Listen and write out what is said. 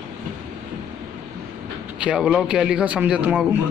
क्या बोला, क्या लिखा समझा तुम्हारे?